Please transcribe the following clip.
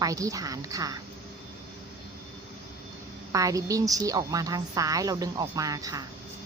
ไปที่ฐานค่ะ ปลายริบบิ้นชี้ออกมาทางซ้ายเราดึงออกมาค่ะ